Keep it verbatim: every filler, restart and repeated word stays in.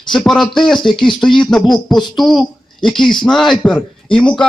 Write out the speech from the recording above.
Сепаратист, який стоїть на блокпосту, який снайпер, і йому кажуть,